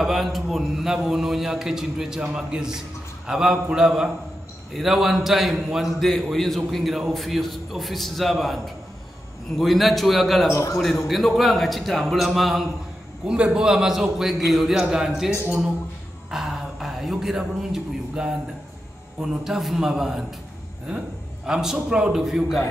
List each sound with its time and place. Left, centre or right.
0.0 s a man's voice: centre
10.5 s a man's voice: left
11.1 s a man's voice: centre
13.2 s a man's voice: centre
16.3 s a sound: centre
19.2 s a man's voice: centre
21.5 s a man's voice: centre